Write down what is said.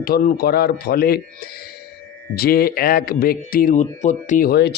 মন্থন করার ফলে যে এক ব্যক্তির উৎপত্তি হয়েছে।